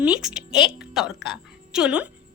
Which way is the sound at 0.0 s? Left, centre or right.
Centre.